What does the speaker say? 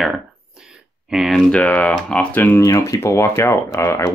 And often, you know, people walk out. I